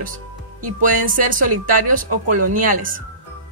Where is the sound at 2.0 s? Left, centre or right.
Right.